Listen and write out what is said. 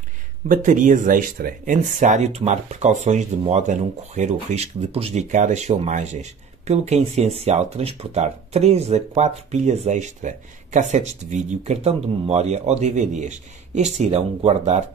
Baterias extra. É necessário tomar precauções de modo a não correr o risco de prejudicar as filmagens, pelo que é essencial transportar 3 a 4 pilhas extra, cassetes de vídeo, cartão de memória ou DVDs. Estes irão guardar